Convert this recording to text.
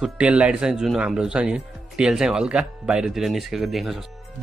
Tail light चाहिँ जुन हाम्रो छ नि, टेल चाहिँ हल्का बाहिरतिर निस्केको देख्न सक्छ।